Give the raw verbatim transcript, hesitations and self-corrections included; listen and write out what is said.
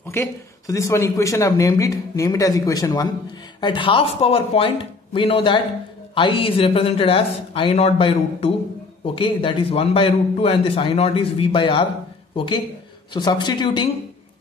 Okay, so this one equation I have named it, name it as equation one. At half power point, we know that I is represented as I naught by root two. Okay, that is one by root two, and this I naught is V by R. Okay, so substituting